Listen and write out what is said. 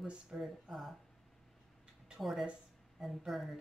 Whispered tortoise and bird.